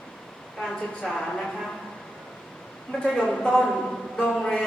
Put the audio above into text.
การศึกษานะคะ มัธยมต้นโรงเรียน